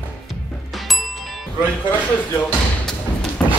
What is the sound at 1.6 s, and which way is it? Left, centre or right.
Speech, centre.